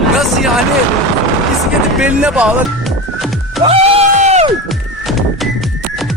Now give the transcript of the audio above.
Nasıl yani? Bisikleti beline bağla.